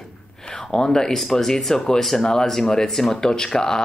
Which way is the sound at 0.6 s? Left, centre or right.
Centre.